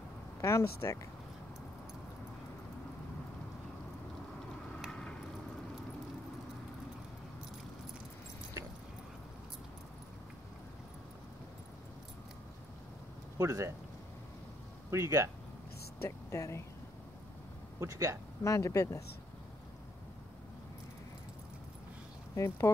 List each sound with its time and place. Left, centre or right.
0.4 s speech: left
13.4 s speech: right
14.9 s speech: right
16.0 s speech: left
17.7 s speech: right
18.4 s speech: left
22.3 s speech: left